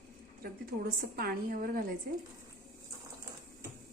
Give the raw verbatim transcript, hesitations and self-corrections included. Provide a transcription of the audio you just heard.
तर अगदी थोडंसं पाणी यावर घालायचं.